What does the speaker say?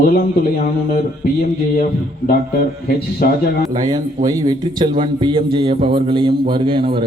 முதலாம் துணை ஆளுநர் PMJF doctor H Shahjahan, Lion Y Vetriselvan PMJF அவர்களையும் வருக என.